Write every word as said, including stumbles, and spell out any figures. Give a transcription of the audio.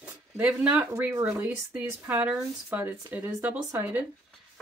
They've not re-released these patterns, but it's it is double-sided.